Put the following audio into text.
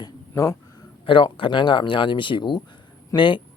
နော်အဲ့တော့ဂဏန်းကအများကြီးမရှိဘူး။2။